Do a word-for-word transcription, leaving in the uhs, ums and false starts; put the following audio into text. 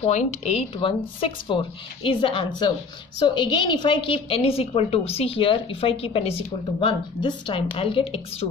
point eight one six four is the answer. So again, if I keep n is equal to, see here, if I keep n is equal to one, this time I'll get x two.